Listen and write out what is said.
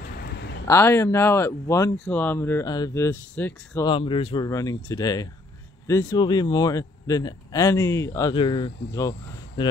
I am now at 1 kilometer out of the 6 kilometers we're running today. This will be more than any other goal that